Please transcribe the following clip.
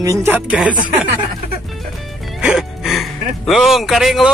Mincat guys. Lung, kering lu.